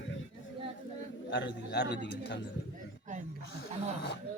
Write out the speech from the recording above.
আর ওদিকে, আর ওদিকে, সামনে।